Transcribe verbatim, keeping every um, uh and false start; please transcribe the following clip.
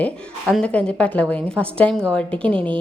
అందుకని చెప్పి అట్లా పోయింది. ఫస్ట్ టైం కాబట్టి నేను.